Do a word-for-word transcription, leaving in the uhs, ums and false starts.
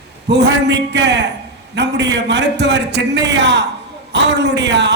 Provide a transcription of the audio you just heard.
புகழ்மிக்க நம்முடைய மருத்துவர் சின்னையா அவர்களுடைய.